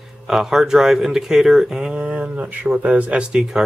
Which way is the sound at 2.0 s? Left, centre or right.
Right.